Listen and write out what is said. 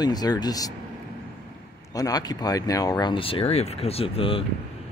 Things are just unoccupied now around this area because of the